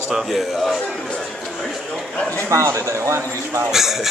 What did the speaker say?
Stuff. Yeah. You smile today. Why didn't you smile today?